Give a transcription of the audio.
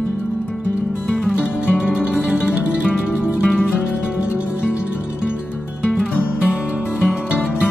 (no speech)